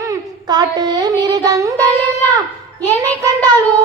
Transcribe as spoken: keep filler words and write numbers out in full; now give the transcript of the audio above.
காட்டு மிருகங்கள் எல்லாம் என்னை கண்டால்.